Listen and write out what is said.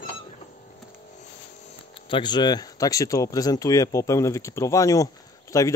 Także tak się to prezentuje po pełnym wykiprowaniu. Tutaj widać.